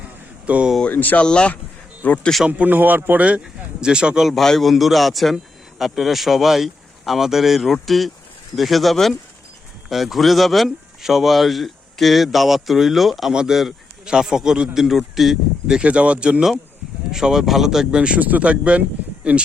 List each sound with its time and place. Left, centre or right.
0.4 s speech: right
0.9 s speech: left
1.2 s speech: centre
2.5 s a man's voice: right; by 13.3 s centre
13.3 s a man's voice: centre
17.1 s a man's voice: centre